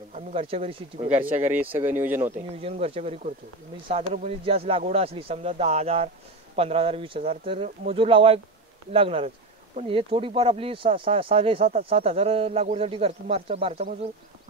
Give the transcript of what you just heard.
आम्ही घरच्या घरी शेती करतो. घरच्या घरी सगळं नियोजन होते. नियोजन घरच्या घरी करतो. म्हणजे साधारणपणे जास्त लागवड असली समजा 10,000, 15,000, 20,000 तर मजूर लावाय लागणारच. पण हे थोडीफार आपली 7,500 7,000 लागवडीसाठी घरचा बाहेरचा मजूर.